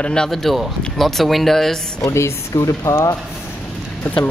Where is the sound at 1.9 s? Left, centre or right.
Left.